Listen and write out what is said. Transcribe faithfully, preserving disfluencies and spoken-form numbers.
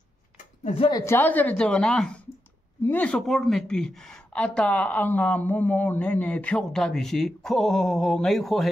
जरे चार्जर जवना ने सपोर्ट में पी आता anga momo nene pyok da bisi kho ngai kho।